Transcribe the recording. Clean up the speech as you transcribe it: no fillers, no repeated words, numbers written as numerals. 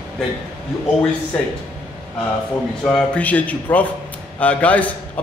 that you always set for me. So I appreciate you, Prof. Guys,